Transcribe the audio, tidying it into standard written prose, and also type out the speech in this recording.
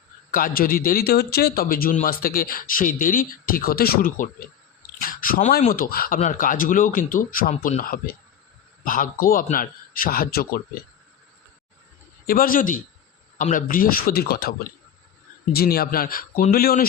কাজ যদি দেরিতে হচ্ছে তবে জুন মাস থেকে সেই দেরি ঠিক হতে শুরু করবে। সময় মতো আপনার কাজগুলোও কিন্তু সম্পূর্ণ হবে। ভাগ্যও আপনার সাহায্য করবে। এবার যদি আমরা বৃহস্পতির কথা বলি, যিনি আপনার কুণ্ডলী।